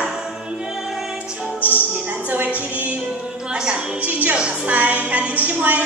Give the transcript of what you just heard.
这是咱做伙起立，来共至少三个兄弟姊妹。